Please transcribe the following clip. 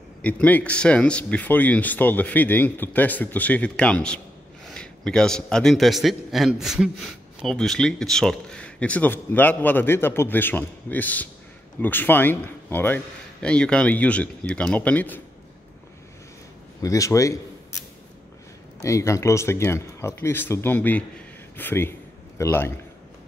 It makes sense before you install the fitting to test it to see if it comes, because I didn't test it and obviously it's short. Instead of that, what I did, I put this one. This looks fine, all right, and you can reuse it. You can open it with this way and you can close it again, at least to don't be free the line.